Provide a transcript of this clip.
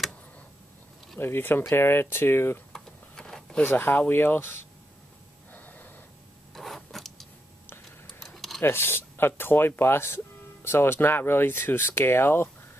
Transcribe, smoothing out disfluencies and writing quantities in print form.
If you compare it to, there's a Hot Wheels. It's a toy bus, so it's not really to scale.